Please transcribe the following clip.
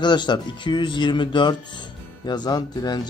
Arkadaşlar 224 yazan direnci.